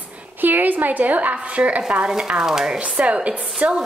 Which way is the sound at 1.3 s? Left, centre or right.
Right.